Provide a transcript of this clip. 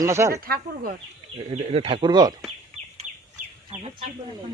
না স্যার? ঠাকুরঘর। এটা ঠাকুরঘর। আগে ছিল।